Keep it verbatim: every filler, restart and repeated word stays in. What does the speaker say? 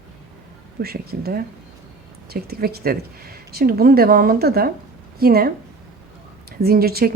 Bu şekilde çektik ve kilitledik. Şimdi bunun devamında da yine zincir çekme.